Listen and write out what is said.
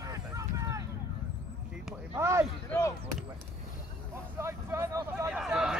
Hey! Offside, offside.